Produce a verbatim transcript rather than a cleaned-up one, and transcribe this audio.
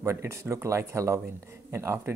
But it's look like Halloween. And after.